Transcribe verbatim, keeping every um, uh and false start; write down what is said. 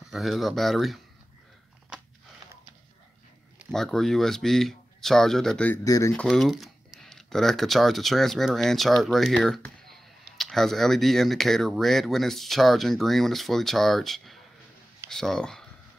Here's our battery. Micro U S B charger that they did include, that I could charge the transmitter and charge right here. Has an L E D indicator, red when it's charging, green when it's fully charged. So.